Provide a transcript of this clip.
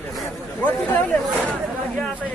वरती ठेवले.